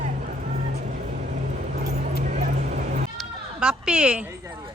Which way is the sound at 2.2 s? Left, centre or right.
Right.